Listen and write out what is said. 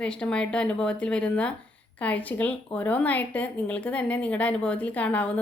ശ്രേഷ്ഠമായിട്ട് അനുഭവത്തിൽ വരുന്ന കാഴ്ചകൾ ഓരോന്നായിട്ട് നിങ്ങൾക്ക് തന്നെ നിങ്ങളുടെ അനുഭവത്തിൽ കാണാവുന്ന.